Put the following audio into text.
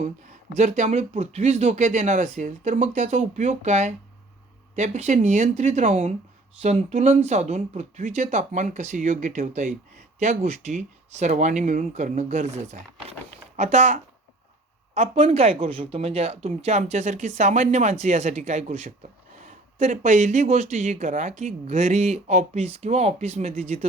जर त्यामुळे पृथ्वीच धोक्यात येणार असेल तर मग त्याचा उपयोग काय? त्यापेक्षा नियंत्रित राहून संतुलन साधून पृथ्वीचे तापमान कसे योग्य ठेवता येईल त्या गोष्टी सर्वांनी मिळून करणं गरजेचं आहे. आता आपण काय करू शकतो, म्हणजे तुमच्या आमच्यासारखी सामान्य माणसं यासाठी काय करू शकतात? तर पहिली गोष्ट ही करा की घरी, ऑफिस किंवा ऑफिसमध्ये जिथं